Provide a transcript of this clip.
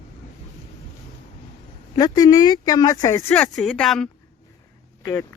แล้วทีนี้จะมาใส่เสื้อสีดำเกิด